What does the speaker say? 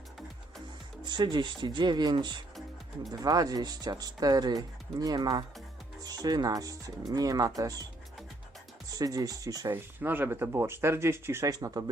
39, 24, nie ma, 13, nie ma też, 36. No żeby to było 46, no to by